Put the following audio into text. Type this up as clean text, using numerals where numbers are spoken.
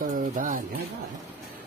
Da nya da.